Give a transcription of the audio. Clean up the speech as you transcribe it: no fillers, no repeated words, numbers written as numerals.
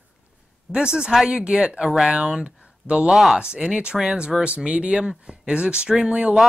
This is how you get around the loss. Any transverse medium is extremely